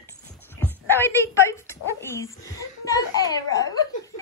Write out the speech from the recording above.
No, I need both toys. No aero.